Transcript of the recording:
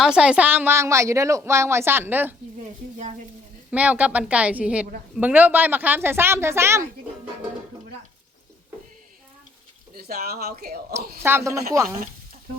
เอาใส่ซ้ำวางไว้อยู่เด้อลูก วางไว้สั้นเด้อ แมวกับอันไก่สิเฮ็ด เบิ่งเด้อ ใบมะขามใส่ซ้ำ ใส่ซ้ำ เดี๋ยวสาวเฮาเขียว ซ้ำตัวมันกว้าง